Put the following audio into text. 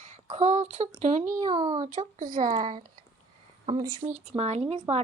Koltuk dönüyor. Çok güzel. Ama düşme ihtimalimiz var.